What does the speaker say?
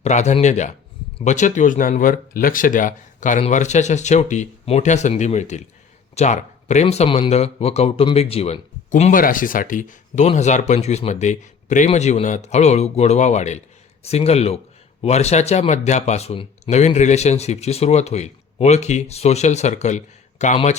प्राधान्य द्या. बचत योजनांवर लक्ष द्या, कारण वर्षाच्या शेवटी मोठ्या संधी मिळतील. 4. प्रेमसंबंध व कौटुंबिक जीवन. कुंभ राशीसाठी 2025मध्ये प्रेमजीवनात हळूहळू गोडवा वाढेल. सिंगल लोक, वर्षाच्या मध्यापासून नवीन रिलेशनशिपची सुरुवात होईल. ओळखी, सोशल सर्कल, कामाचे.